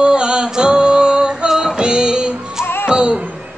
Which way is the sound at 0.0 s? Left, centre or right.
Right.